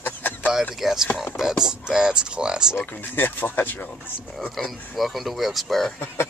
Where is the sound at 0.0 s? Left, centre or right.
Left.